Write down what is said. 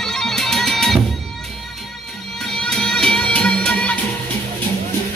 (no speech)